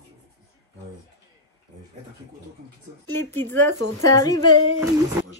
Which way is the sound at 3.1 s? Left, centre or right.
Centre.